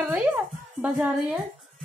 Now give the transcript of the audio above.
कर रही है, बजा रही है।